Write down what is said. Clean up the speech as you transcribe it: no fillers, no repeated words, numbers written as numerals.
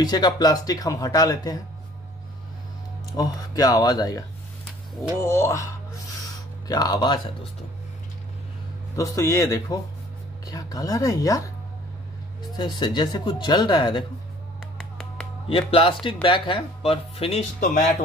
पीछे का प्लास्टिक हम हटा लेते हैं। ओह क्या आवाज आएगा, ओह क्या आवाज है दोस्तों। दोस्तों ये देखो क्या कलर है यार, जैसे कुछ जल रहा है। देखो ये प्लास्टिक बैग है पर फिनिश तो मैट।